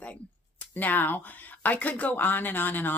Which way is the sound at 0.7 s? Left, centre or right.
Left.